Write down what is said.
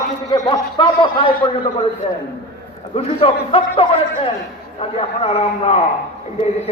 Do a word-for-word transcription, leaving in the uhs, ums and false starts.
রাজনীতিকে বস্তা বসায় পরিণত করেছেন, দূষিত বিষাক্ত করেছেন। কাজে এখন আর আমরা এই যে।